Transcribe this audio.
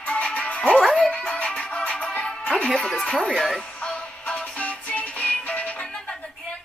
Alright. I'm here for this choreo.